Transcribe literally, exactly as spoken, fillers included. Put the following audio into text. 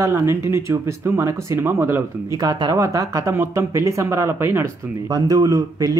అన్నింటినీ చూపిస్తూ మనకు సినిమా మొదలవుతుంది. ఇక ఆ తర్వాత కథ మొత్తం పెళ్లి సంబరాలపై నడుస్తుంది. బంధువులు, పెళ్లి.